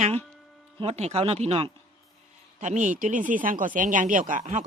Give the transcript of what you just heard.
ยัง หดให้เขาเนาะพี่น้อง ถ้ามีจุลินทรีย์สังเคราะห์แสงอย่างเดียวก็เฮา